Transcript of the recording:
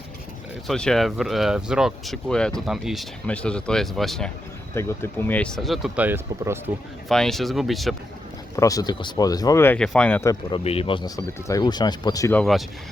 Co cię wzrok przykuje, to tam iść. Myślę, że to jest właśnie tego typu miejsce, że tutaj jest po prostu fajnie się zgubić. Proszę tylko spojrzeć. W ogóle jakie fajne te porobili. Można sobie tutaj usiąść, pochillować.